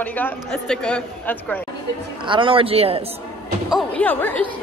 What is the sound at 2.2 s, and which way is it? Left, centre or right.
Speech, centre.